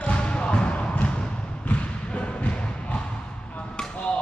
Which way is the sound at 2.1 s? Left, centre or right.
Left.